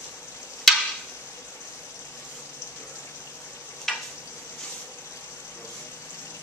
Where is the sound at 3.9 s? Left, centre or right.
Centre.